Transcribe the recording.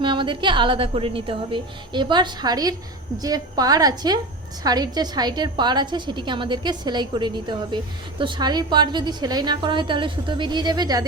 আমাদেরকে আলাদা করে নিতে হবে। এবার শাড়ির যে পাড় আছে, শাড়ির যে সাইডের পাড় আছে সেটিকে আমাদেরকে সেলাই করে নিতে হবে। তো শাড়ির পাড় যদি সেলাই না করা হয় তাহলে সুতো বেরিয়ে যাবে। যাদের